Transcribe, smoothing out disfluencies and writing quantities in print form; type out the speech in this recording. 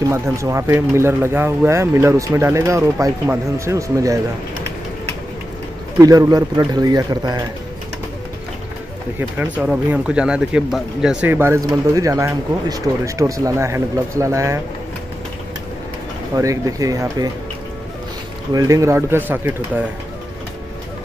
के माध्यम से वहाँ पे मिलर लगा हुआ है, मिलर उसमें डालेगा और वो पाइप के माध्यम से उसमें जाएगा। पिलर उलर पूरा ढलैया करता है। देखिए फ्रेंड्स, और अभी हमको जाना है, देखिए जैसे ही बारिश बंद होगी जाना है हमको स्टोर से लाना है, हैंड ग्लव्स लाना है। और एक देखिए यहाँ पे वेल्डिंग रॉड का सॉकेट होता है।